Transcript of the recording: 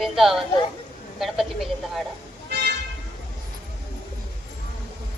ಒಂದು ಗಣಪತಿ ಮೇಲಿಂದ ಹಾಡು.